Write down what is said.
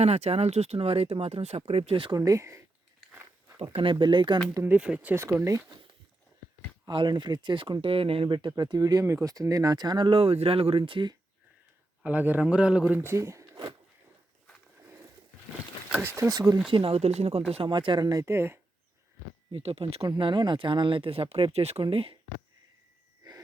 నా ఛానల్ చూస్తున్న వారైతే మాత్రం సబ్స్క్రైబ్ చేసుకోండి. పక్కనే బెల్ ఐకాన్ ఉంటుంది, ప్రెస్ చేసుకోండి. ఆల్ అని ప్రెస్ చేసుకుంటే నేను పెట్టే ప్రతి వీడియో మీకు వస్తుంది. నా ఛానల్లో వజ్రాల గురించి, అలాగే రంగురాళ్ళ గురించి, క్రిస్టల్స్ గురించి నాకు తెలిసిన కొంత సమాచారాన్ని అయితే మీతో పంచుకుంటున్నాను. నా ఛానల్ని అయితే సబ్స్క్రైబ్ చేసుకోండి.